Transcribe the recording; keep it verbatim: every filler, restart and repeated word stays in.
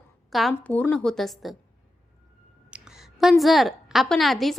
काम पूर्ण होत असतं. पण जर आपण आधीच.